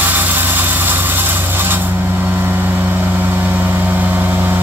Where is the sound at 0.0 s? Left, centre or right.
Right.